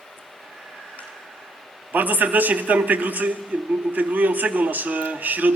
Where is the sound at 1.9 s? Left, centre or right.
Right.